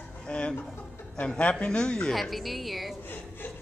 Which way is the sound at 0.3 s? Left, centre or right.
Left.